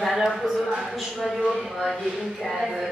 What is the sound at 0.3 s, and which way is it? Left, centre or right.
Speech, centre.